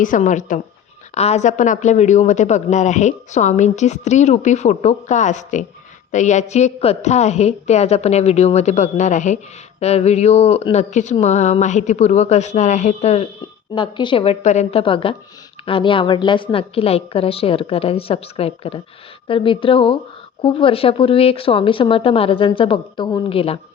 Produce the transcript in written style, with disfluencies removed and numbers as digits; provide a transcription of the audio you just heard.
समर्थ. आज आपण आपल्या व्हिडिओमध्ये बघणार आहे स्वामींची स्त्रीरूपी फोटो का असते, तर याची एक कथा आहे, ते आज आपण या व्हिडिओमध्ये बघणार आहे. तर व्हिडिओ नक्कीच माहितीपूर्वक असणार आहे, तर नक्की शेवटपर्यंत बघा आणि आवडल्यास नक्की लाईक करा, शेअर करा आणि सबस्क्राईब करा. तर मित्र हो, खूप वर्षापूर्वी एक स्वामी समर्थ महाराजांचा भक्त होऊन गेला.